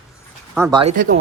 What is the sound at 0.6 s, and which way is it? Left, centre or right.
Speech, centre.